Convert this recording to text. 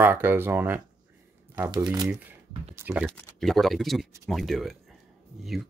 Maracas on it, I believe. You do it. You.